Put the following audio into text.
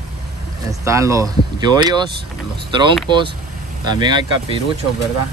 Están los yoyos, los trompos, también hay capiruchos, ¿verdad?